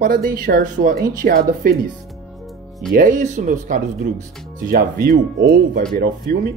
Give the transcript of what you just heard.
para deixar sua enteada feliz. E é isso, meus caros Drugs. Se já viu ou vai ver ao filme,